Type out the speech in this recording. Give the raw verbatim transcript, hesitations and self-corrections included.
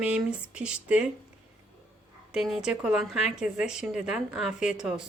Yemeğimiz pişti. Deneyecek olan herkese şimdiden afiyet olsun.